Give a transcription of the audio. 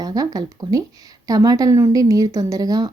కలుపుకొని టమాటాల నుండి నీరు తొందరగా.